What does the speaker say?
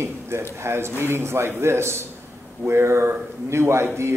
That has meetings like this where new ideas.